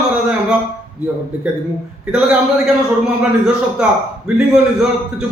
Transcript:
করা যায় আমরা দেখে দিব। এটা লাগে আমরা এখানে শোরুম, আমরা নিজের সপ্তাহ বিল্ডিংও নিজের কিছু।